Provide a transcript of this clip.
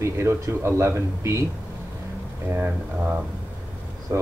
802.11b, and so.